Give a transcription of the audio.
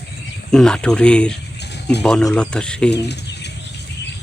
নাটোরের বনলতা সেন।